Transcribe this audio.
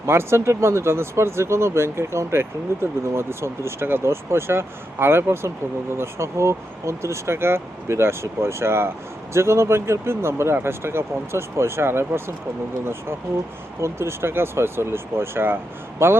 মার্চেন্ট্রেড money transfer যে কোনো bank অ্যাকাউন্টে এক রিঙ্গিতের বিনিময়ে দিচ্ছে 29 টাকা 10 পয়সা, 2.5% প্রণোদনা সহ 29 টাকা 82 পয়সা। যে কোনো ব্যাংকের পিন নম্বরে 28 টাকা 50 পয়সা, 2.5% প্রণোদনা সহ 29 টাকা 46 পয়সা। বাংলা।